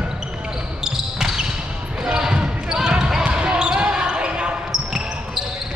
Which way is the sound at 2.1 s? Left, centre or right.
Centre.